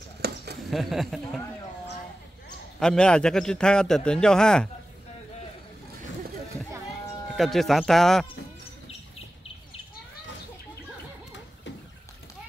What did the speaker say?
Ai mẹ à, cho cái chữ thang ở tận nhau ha. Cái chữ sáng ta.